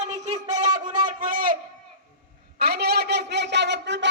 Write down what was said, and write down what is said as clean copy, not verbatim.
आणि शिस्त या गुणांमुळे आणि ओजस्वी अशा वक्तृत्व.